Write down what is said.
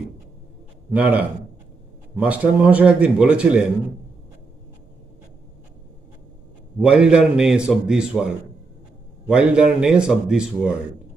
Narayan, master মহাশয় একদিন বলেছিলেন, wilderness of this world, wilderness of this world.